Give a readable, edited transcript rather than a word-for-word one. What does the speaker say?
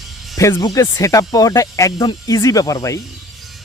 ফেসবুকে set up পাওয়াটা একদম ইজি ব্যাপার ভাই।